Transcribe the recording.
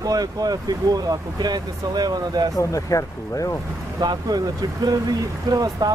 Koja je koja figura, ako krenete sa leva na desno. Onda Herkul levo. Tako je, znači prva.